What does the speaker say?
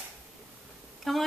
Come on.